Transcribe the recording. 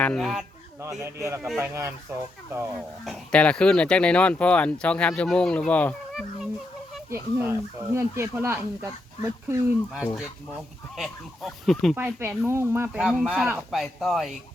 น นอนได้เดียวแล้วก็ไปงานศพต่อ แต่ละคืนน่ะจักได้นอนพออัน2-3 ชั่วโมงหรือบ่ เจ๊เฮือนเจพละเห็นกับเบิดคืน มา 7 โมง 8 โมง ไป8 โมงมา8 ค่ำมา โมงเช้า แล้วก็ไปต่ออีก